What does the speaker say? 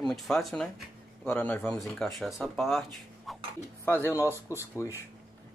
Muito fácil, né? Agora nós vamos encaixar essa parte e fazer o nosso cuscuz.